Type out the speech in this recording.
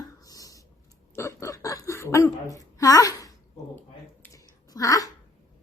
มัน ฮะ โกหกไหม ฮะ